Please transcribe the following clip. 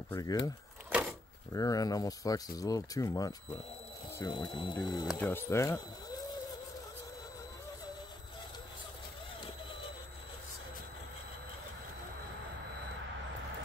Pretty good. Rear end almost flexes a little too much, but let's see what we can do to adjust that.